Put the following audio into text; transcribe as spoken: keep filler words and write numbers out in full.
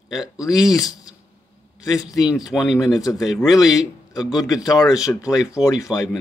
At least fifteen, twenty minutes a day. Really, a good guitarist should play forty-five minutes.